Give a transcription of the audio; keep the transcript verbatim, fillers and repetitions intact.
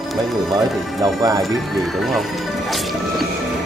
Mấy người mới thì đâu có ai biết gì đúng không?